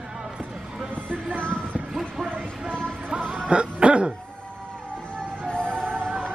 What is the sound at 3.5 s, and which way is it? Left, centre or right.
Throat clearing, right.